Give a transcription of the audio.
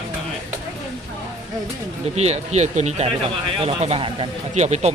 เดี๋ยวพี่เอาตัวนี้จ่ายไปก่อนแล้วเราค่อยมาหารกันเอาที่เอาไปต้ม。